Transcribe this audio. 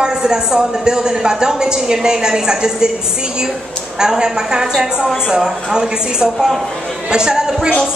Artists that I saw in the building. If I don't mention your name, that means I just didn't see you. I don't have my contacts on, so I only can see so far. But shout out to Primo.